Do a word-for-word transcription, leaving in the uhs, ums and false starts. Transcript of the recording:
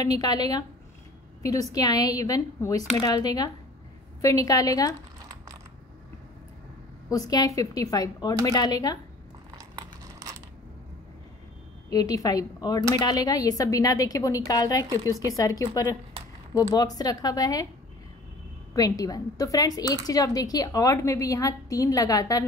निकालेगा, फिर उसके आए इवन वो इसमें डाल देगा, फिर निकालेगा, उसके आए fifty five odd में डालेगा, eighty five odd में डालेगा। ये सब बिना देखे वो निकाल रहा है क्योंकि उसके सर के ऊपर वो बॉक्स रखा हुआ है। Twenty one. तो फ्रेंड्स एक चीज़ आप देखिए, ऑड में भी यहाँ तीन लगातार।